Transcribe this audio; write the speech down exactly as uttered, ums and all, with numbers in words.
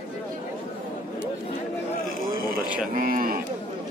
Модача.